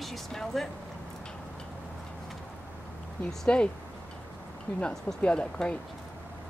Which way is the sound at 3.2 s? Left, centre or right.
Centre.